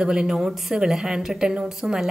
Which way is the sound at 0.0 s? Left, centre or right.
Centre.